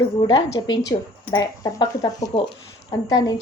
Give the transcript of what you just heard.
కూడా జపించు, తప్పక తప్పుకో, అంతా నేను.